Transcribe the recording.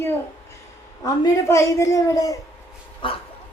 അമ്മയുടെ പൈതലെവിടെ?